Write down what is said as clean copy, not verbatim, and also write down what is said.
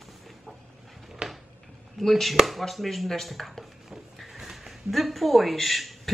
Muito giro, gosto mesmo desta capa. Depois,